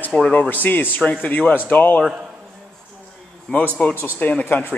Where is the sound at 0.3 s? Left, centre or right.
Left.